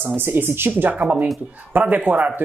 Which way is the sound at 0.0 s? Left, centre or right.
Right.